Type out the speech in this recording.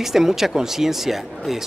Existe mucha conciencia.